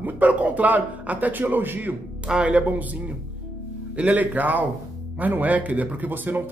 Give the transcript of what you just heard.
Muito pelo contrário, até te elogio. Ah, ele é bonzinho, ele é legal. Mas não é, querido, é porque você não